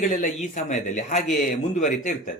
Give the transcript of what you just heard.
ಈ ಸಮಯದಲ್ಲಿ ಹಾಗೆ ಮುಂದುವರಿತಾ ಇರ್ತದೆ.